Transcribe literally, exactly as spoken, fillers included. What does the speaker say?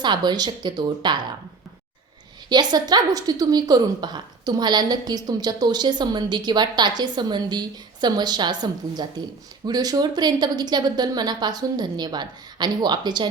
साबण शक्यतो टाळा. या सतरा गोष्टी तुम्ही करून पहा, तुम्हाला नक्कीच तुमच्या त्वचेसंबंधी किंवा टाचेसंबंधी समस्या संपून जातील. व्हिडिओ शेवटपर्यंत बघितल्याबद्दल मनापासून धन्यवाद. आणि हो, आपल्या चॅनल.